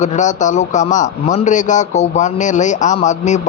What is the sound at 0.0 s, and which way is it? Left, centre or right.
A man's voice, left.